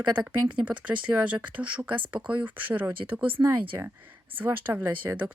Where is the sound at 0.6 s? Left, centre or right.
Centre.